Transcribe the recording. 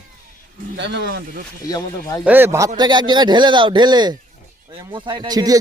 এই আমাদের ভাই। এই ভাতটাকে এক জায়গায় ঢেলে দাও, ঢেলে ছিটিয়ে।